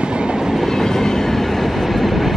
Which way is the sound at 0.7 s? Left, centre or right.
Centre.